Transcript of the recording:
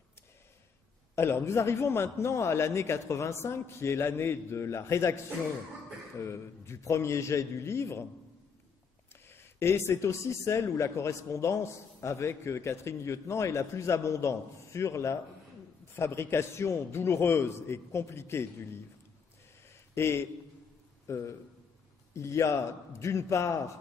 Alors, nous arrivons maintenant à l'année 85, qui est l'année de la rédaction du premier jet du livre, et c'est aussi celle où la correspondance avec Catherine Lieutenant est la plus abondante sur la fabrication douloureuse et compliquée du livre. Et il y a d'une part